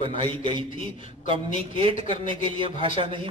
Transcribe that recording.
बनाई गई थी, कम्युनिकेट करने के लिए भाषा नहीं।